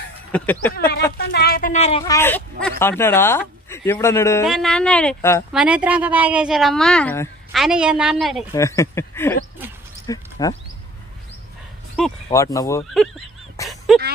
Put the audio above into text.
రక్తం తాగుతున్నారు. హాయ్ అంటున్నాడా? ఎప్పుడు అన్నాడు? అన్నాడు, మన ఇద్దరు అంతా తాగేశారమ్మా అని ఏంది అన్నాడు. వాట్ నవ్వు?